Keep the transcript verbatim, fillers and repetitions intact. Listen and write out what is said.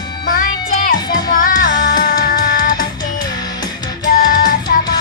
Mancik semua bangkit kerjasama.